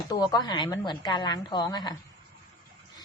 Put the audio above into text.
ตัวก็หายมันเหมือนการล้างท้องอะค่ะ